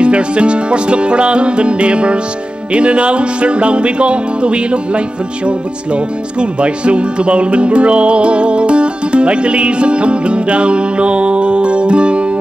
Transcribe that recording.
Their sense, worse luck for all the neighbours. In and out, around we go, the wheel of life runs sure but slow. Schoolboy soon to bowlman grow, like the leaves that tumbling down, oh.